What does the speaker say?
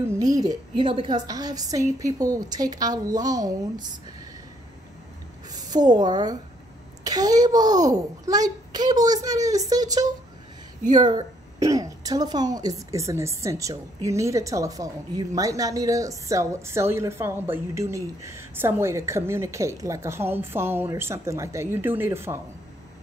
Need it, you know, because I've seen people take out loans for cable. Like, cable is not an essential. Your telephone is an essential. You need a telephone. You might not need a cellular phone, but you do need some way to communicate, like a home phone or something like that. You do need a phone.